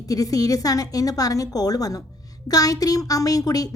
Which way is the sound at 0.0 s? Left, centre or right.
Left.